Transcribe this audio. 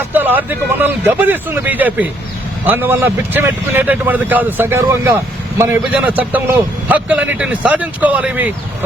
రాష్ట్రాల ఆర్థిక వనరులను దెబ్బతీస్తుంది బీజేపీ. అందువల్ల భిక్షమెట్టుకునేటటువంటిది కాదు. సగర్వంగా మన విభజన చట్టంలో హక్కులన్నింటిని సాధించుకోవాలి. ఇవి.